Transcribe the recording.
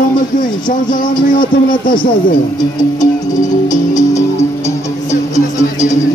Komilning Shohjahonning oti bilan tashladi.